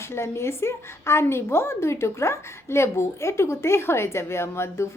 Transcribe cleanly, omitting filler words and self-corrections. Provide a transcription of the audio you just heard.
মশলা নিয়েছি, আর নিব 2 টুকরা লেবু। এটুকুতেই হয়ে যাবে আমার।